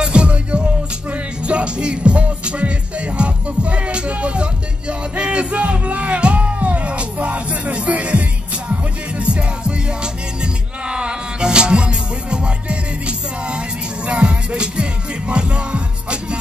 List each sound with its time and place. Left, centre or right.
0.0 s music: right